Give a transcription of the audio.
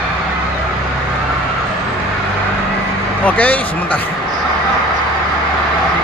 Oke, sebentar.